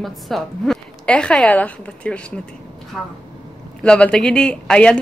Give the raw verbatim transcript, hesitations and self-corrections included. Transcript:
מצב. איך היה לך בטיול שנתי? חרא. לא, אבל תגידי, היה.